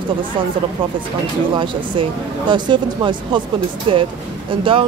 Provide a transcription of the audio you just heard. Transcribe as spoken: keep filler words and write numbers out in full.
Of the sons of the prophets unto Elisha, saying, Thy servant my husband is dead, and thou.